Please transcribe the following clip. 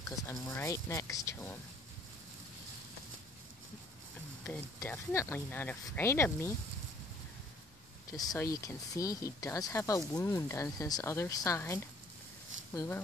Because I'm right next to him. They're definitely not afraid of me. Just so you can see, he does have a wound on his other side. Move.